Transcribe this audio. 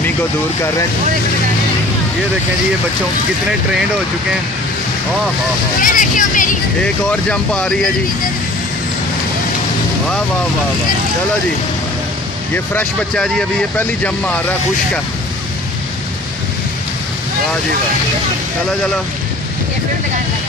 को दूर कर रहे हैं। ये देखें जी, ये बच्चों कितने ट्रेंड हो चुके हैं। हाँ, एक और जंप आ रही है जी। वाह वाह वाह वाह। चलो जी, ये फ्रेश बच्चा है जी, अभी ये पहली जंप मार रहा है खुश का। वाह जी वाह, चलो चलो।